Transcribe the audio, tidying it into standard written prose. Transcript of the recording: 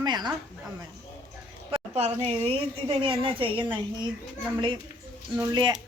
അമ്മയാണോ? അമ്മയാണ് പറഞ്ഞ ഇതിനി എന്നാ ചെയ്യുന്നേ? ഈ നമ്മളീ നുള്ളിയ.